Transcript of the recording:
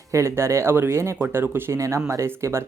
ಹೇಳಿದ್ದಾರೆ. ಅವರು ಏನೇ ಕೊಟ್ಟರೂ ಖುಷಿನೇ, ನಮ್ಮ ರೇಸ್ಗೆ.